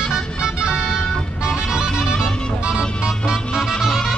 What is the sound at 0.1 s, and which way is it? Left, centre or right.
Music, centre.